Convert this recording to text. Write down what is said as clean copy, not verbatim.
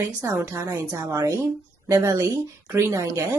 ဆောင်ထားနိုင်ကြပါတယ်။နံပါတ်4 ဂရိနိုင်ငံ။